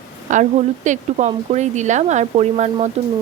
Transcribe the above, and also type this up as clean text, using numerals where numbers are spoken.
আর হলুদটা একটু কম করেই দিলাম, আর পরিমাণ মতো নুন।